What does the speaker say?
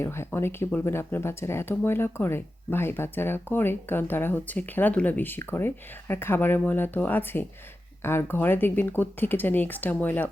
হয়। অনেকেই বলবেন আপনার বাচ্চারা এত ময়লা করে। ভাই, বাচ্চারা করে কারণ তারা হচ্ছে খেলাধুলা বেশি করে, আর খাবারের ময়লা তো আছে। আর ঘরে দেখবেন কোত্থেকে জানি এক্সট্রা ময়লা।